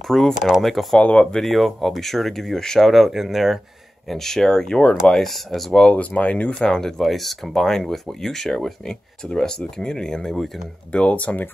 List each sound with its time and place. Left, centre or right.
0.1 s speech: centre
0.9 s speech: left
1.4 s speech: centre
2.6 s speech: centre
2.9 s speech: centre
4.1 s speech: centre
5.7 s speech: centre
5.9 s speech: left
6.6 s speech: centre
7.1 s speech: centre
9.2 s speech: centre
10.9 s speech: left
11.1 s speech: left